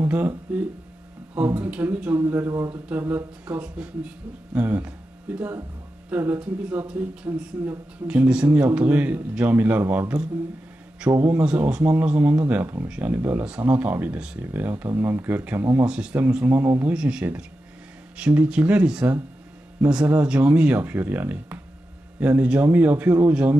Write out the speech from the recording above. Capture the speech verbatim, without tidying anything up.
Da Bir halkın kendi camileri vardır. Devlet gasp etmiştir. Evet. Bir de devletin bizatihi kendisinin yaptırmış Kendisinin yaptığı camiler vardır. Yani çoğu mesela Osmanlılar zamanında da yapılmış. Yani böyle sanat abidesi veya da bilmem görkem ama sistem Müslüman olduğu için şeydir. Şimdikiler ise mesela cami yapıyor yani. Yani cami yapıyor, o cami.